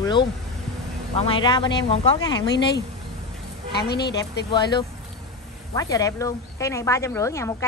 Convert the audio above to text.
Luôn. Và ngoài ra bên em còn có cái hàng mini. Hàng mini đẹp tuyệt vời luôn. Quá trời đẹp luôn. Cây này 350 ngàn một cây.